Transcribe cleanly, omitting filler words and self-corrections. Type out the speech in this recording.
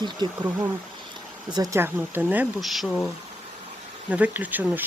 Тільки кругом затягнуте небо, що не виключено,